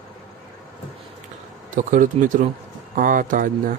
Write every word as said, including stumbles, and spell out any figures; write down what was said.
તો ખેડૂત મિત્રો, આ હતા આજના.